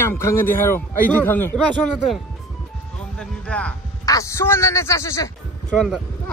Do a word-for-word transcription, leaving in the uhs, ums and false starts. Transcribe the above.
ꯌꯥꯝ ꯈꯪꯉꯗꯤ ꯍꯥꯏꯔꯣ, ꯑꯩꯗꯤ ꯈꯪꯉꯦ꯫ ꯏꯕꯥꯏ ꯁꯣꯝꯗ ꯇꯧꯔꯦ꯫ ꯁꯣꯝꯗꯅꯤꯗ꯫ ꯑꯁ ꯁꯣꯝꯗꯅꯦ ꯆꯠꯁꯤꯁꯦ ꯁꯣꯝꯗ।